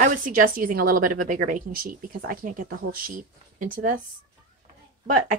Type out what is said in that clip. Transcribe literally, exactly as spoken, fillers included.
I would suggest using a little bit of a bigger baking sheet because I can't get the whole sheet into this, but I